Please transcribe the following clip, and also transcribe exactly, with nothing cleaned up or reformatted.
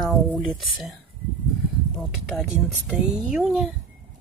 На улице. Вот это одиннадцатое июня.